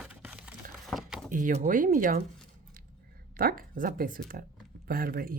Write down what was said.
І його ім'я. Так, записуйте. Перше.